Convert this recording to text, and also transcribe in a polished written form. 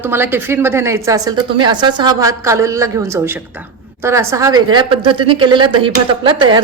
तुम्हाला टिफिनमध्ये न्यायचा असेल तर तुम्ही असाच हा भात कालवलेला घेऊन जाऊ शकता. तर असा हा वेगळ्या पद्धतीने केलेला दही भात आपला तयार.